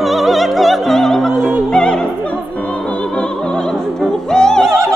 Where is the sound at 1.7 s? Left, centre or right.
Centre.